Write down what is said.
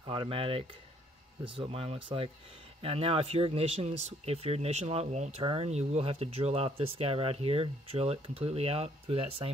Automatic. This is what mine looks like. And now if your ignition lock won't turn, you will have to drill out this guy right here. Drill it completely out through that same